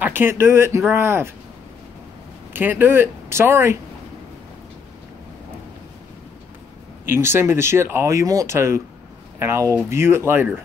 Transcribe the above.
I can't do it and drive. Can't do it. Sorry. You can send me the shit all you want to, and I will view it later.